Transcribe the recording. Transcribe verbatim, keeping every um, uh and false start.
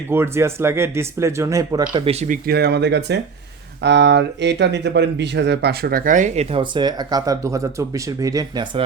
Gorgeous লাগে। ডিসপ্লের জন্য এই প্রোডাক্টটা বেশি বিক্রি হয় আমাদের কাছে। আর এটা নিতে পারেন বিশ হাজার পাঁচশো টাকায়। এটা হচ্ছে কাতার দু হাজার চব্বিশের ভেরিয়েন্ট, ন্যাচারাল।